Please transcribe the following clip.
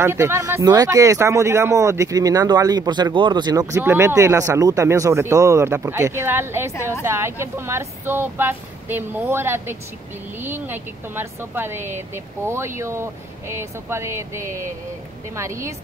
No es que estamos, digamos, discriminando a alguien por ser gordo, sino que simplemente la salud también sobre todo, ¿verdad? Porque hay que dar, o sea, hay que tomar sopas de mora, de chipilín, hay que tomar sopa de pollo, sopa de marisco.